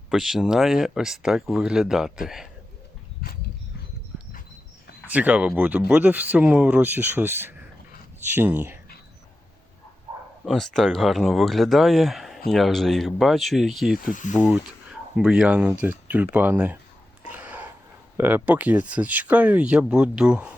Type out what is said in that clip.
Починає ось так виглядати. Цікаво буде, буде в цьому році щось чи ні. Ось так гарно виглядає. Я вже їх бачу, які тут будуть буянити тюльпани. Поки я це чекаю, я буду.